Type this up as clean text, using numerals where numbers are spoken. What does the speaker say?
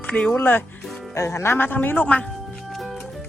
พลิ้วเลย เออหันหน้ามาทางนี้ลูกมา